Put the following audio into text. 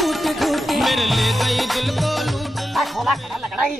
मेरे ले गई दिल को लूट। खोला खड़ा लकड़ा।